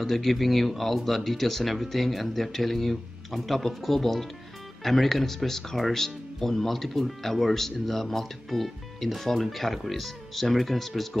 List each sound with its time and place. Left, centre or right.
0.0 s speech: centre